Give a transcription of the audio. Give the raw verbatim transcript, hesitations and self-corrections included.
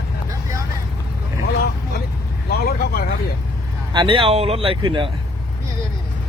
เดี๋ยวเนี่ย รอรอตอนนี้รอรถเขาก่อนครับพี่ อันนี้เอารถอะไรขึ้นเนี่ย นี่นี่นี่